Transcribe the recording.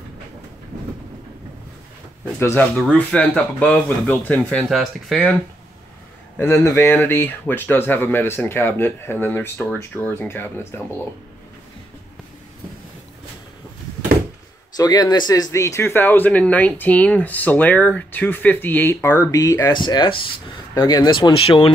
It does have the roof vent up above with a built-in fantastic fan. And then the vanity, which does have a medicine cabinet, and then there's storage drawers and cabinets down below. So again, this is the 2019 Sullair 258 RBSS. Now again, this one's shown